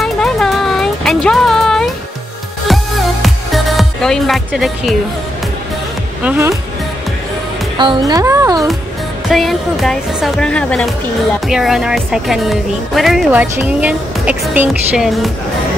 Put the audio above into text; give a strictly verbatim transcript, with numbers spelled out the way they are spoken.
Bye-bye! Enjoy! Going back to the queue. Mm-hmm. Oh no! So yan po guys, so sobrang haba ng pila. We are on our second movie. What are we watching again? Extinction.